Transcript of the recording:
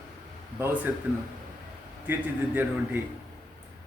భవిష్యత్తును తీర్చిదిద్దేటువంటి.